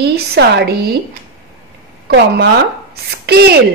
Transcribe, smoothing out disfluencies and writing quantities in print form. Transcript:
Sari, comma, scale.